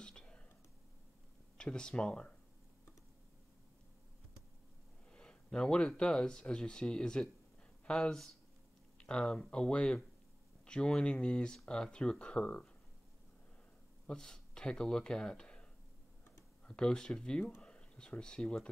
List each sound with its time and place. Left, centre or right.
0.0 s whispering: centre
1.6 s speech: centre
5.1 s speech: centre
14.0 s speech: centre
16.6 s speech: centre